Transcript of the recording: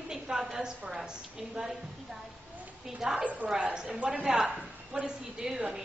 You think God does for us? Anybody? He died for us. He died for us. And what does He do? I mean,